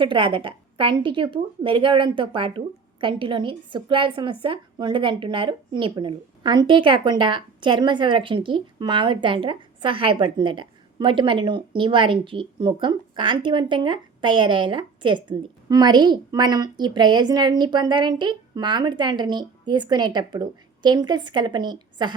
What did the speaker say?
రాదట. కంటి చూపు మెరుగవడంతో పాటు కంటిలోని శుక్లాల సమస్య ఉండదంటున్నారు నిపుణులు. అంతేకాకుండా చర్మ సంరక్షణకి మామిడి తాండ్ర సహాయపడుతుందట. మొటిమలను నివారించి ముఖం కాంతివంతంగా తయారయ్యేలా చేస్తుంది. మరి మనం ఈ ప్రయోజనాలన్నీ పొందాలంటే మామిడి తాండ్రని తీసుకునేటప్పుడు కెమికల్స్ కలపని.